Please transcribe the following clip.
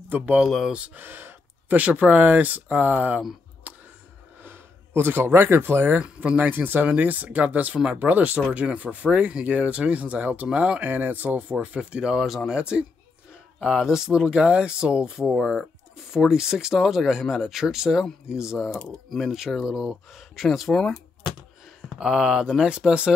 The Bolos. Fisher-Price, what's it called? Record player from 1970s. Got this from my brother's storage unit for free. He gave it to me since I helped him out, and it sold for $50 on Etsy. This little guy sold for $46. I got him at a church sale. He's a miniature little transformer. The next best sale.